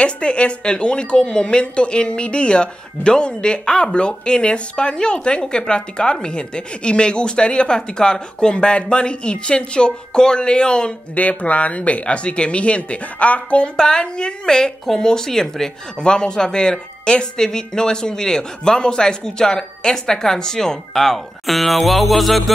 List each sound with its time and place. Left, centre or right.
0.0 s a woman's voice: left
11.1 s speech: left
13.7 s speech: centre
16.0 s speech: left; by 22.4 s centre